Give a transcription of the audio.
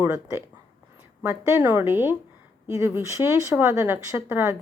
ಮೂಡುತ್ತೆ. ಮತ್ತೆ ನೋಡಿ, ಇದು ವಿಶೇಷವಾದ ನಕ್ಷತ್ರ.